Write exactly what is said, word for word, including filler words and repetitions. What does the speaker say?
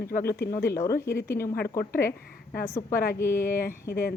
ನಿಜವಾಗ್ಲೂ ತಿನ್ನೋದಿಲ್ಲ ಅವರು. ಈ ರೀತಿ ನೀವು ಮಾಡಿಕೊಟ್ರೆ ಸೂಪರಾಗಿ ಇದೆ.